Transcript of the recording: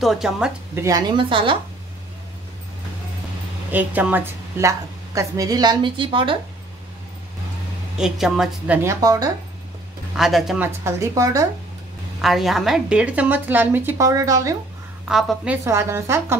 2 चम्मच बिरयानी मसाला, 1 चम्मच कश्मीरी लाल मिर्ची पाउडर, 1 चम्मच धनिया पाउडर, आधा चम्मच हल्दी पाउडर और यहाँ मैं 1.5 चम्मच लाल मिर्ची पाउडर डाल रही हूँ। आप अपने स्वाद अनुसार कम।